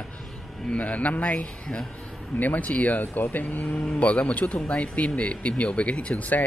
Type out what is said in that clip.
Năm nay nếu mà anh chị có thêm bỏ ra một chút thông tin để tìm hiểu về cái thị trường xe.